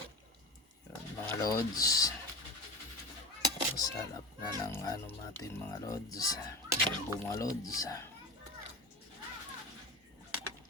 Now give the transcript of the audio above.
Yun, mga lods. Sarap na ng ano natin, mga lods. Munggo, mga lods.